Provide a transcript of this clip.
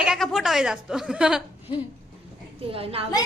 काका फोटो असतो. ते नाव.